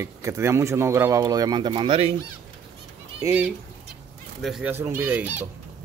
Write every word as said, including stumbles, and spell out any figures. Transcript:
Que tenía mucho no grababa los diamantes mandarín y decidí hacer un videíto.